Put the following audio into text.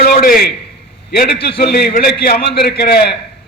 எடுத்து சொல்லி விளக்கி அமர்ந்திருக்கிற.